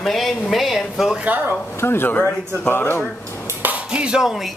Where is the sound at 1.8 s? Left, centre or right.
Left.